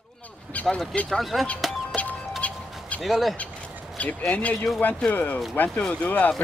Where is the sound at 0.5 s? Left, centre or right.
Left.